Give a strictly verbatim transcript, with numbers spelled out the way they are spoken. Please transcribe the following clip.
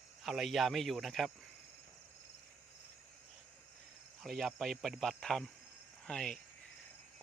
อารยาไม่อยู่นะครับ อารยาไปปฏิบัติธรรม ให้